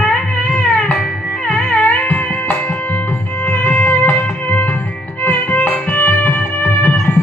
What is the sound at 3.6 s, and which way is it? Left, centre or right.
Music, left.